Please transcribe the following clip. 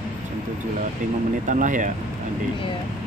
Jam 7 lewat 5 menitan lah ya tadi. Iya.